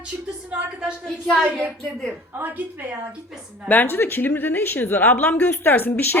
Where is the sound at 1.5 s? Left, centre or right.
Right.